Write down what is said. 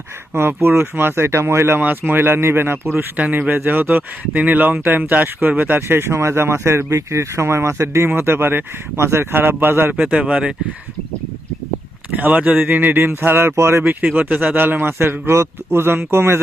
পুরুষ মাছ, এটা মহিলা মাছ, মহিলা নিবে না, পুরুষটা নিবে। যেহেতু তিনি লং টাইম চাষ করবে, তার সেই সময় যা মাছের বিক্রির সময় মাছের ডিম হতে পারে, মাছের খারাপ বাজার পেতে পারে। আবার যদি তিনি ডিম ছাড়ার পরে বিক্রি করতে চায় তাহলে মাছের গ্রোথ, ওজন কমে।